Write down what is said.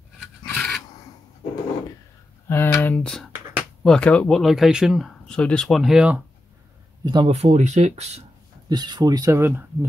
And work out what location. So this one here is number 46, this is 47, and